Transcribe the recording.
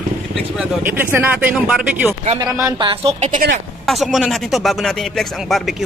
I-flex mo na doon. I-flex na natin ng barbecue. Cameraman, pasok. Eh, teka lang. Pasok muna natin to bago natin i-flex ang barbecue.